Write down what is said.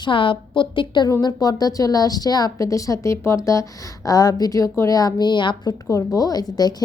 প্রত্যেকটা রুমের পর্দা চলে আসছে। আপনাদের সাথে পর্দা ভিডিও করে আমি আপলোড করব। এই যে দেখেন।